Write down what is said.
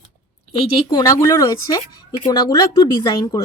এই যে কোনাগুলো রয়েছে, এই কোনাগুলো একটু ডিজাইন করে।